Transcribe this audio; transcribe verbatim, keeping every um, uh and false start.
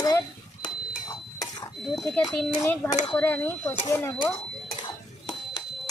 দু থেকে তিন মিনিট ভালো করে আমি কষিয়ে নেব।